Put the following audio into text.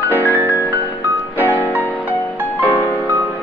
(no speech)